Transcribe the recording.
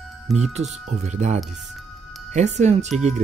Mitos ou verdades? Essa é a antiga igreja.